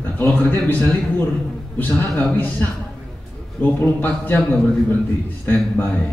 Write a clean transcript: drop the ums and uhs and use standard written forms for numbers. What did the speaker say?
Nah, kalau kerja bisa libur, usaha nggak bisa. 24 jam nggak berhenti-berhenti, standby.